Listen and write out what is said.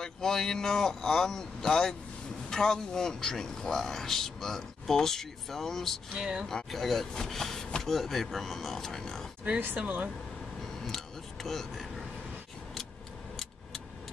Like, well, you know, I probably won't drink glass, but Bull Street Films. Yeah. I got toilet paper in my mouth right now. It's very similar. No, it's toilet paper.